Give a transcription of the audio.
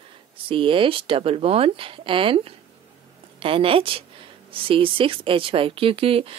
CH double bond N NH C6H5, क्योंकि